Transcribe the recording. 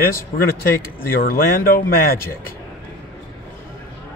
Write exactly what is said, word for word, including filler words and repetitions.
Is we're gonna take the Orlando Magic.